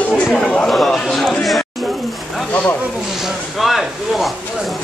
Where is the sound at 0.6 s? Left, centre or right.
Centre.